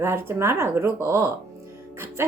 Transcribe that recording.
하지 마라 그러고 각자.